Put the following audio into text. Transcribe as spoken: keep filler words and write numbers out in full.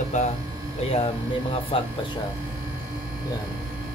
Pa, kaya may mga fog pa siya. Yan.